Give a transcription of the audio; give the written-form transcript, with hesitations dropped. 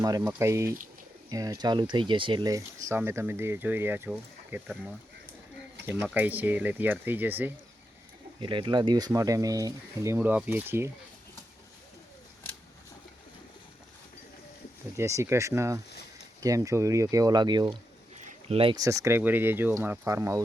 મારે મકાઈ ચાલુ થઈ જશે, એટલે સામે તમે જે જોઈ રહ્યા છો ખેતરમાં જે મકાઈ છે એટલે તૈયાર થઈ જશે. એટલે એટલા દિવસ માટે અમે લીમડો આપીએ છીએ. તો જય શ્રી કૃષ્ણ, કેમ છો? વિડીયો કેવો લાગ્યો? લાઈક સબસ્ક્રાઈબ કરી દેજો અમારા ફાર્મ હાઉસ.